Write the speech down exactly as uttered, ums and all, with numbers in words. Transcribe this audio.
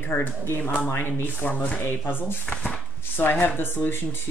Card game online in the form of a puzzle. So I have the solution to.